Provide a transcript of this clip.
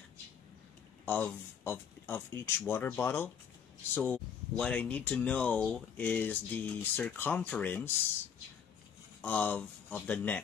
of each water bottle. So what I need to know is the circumference of the neck.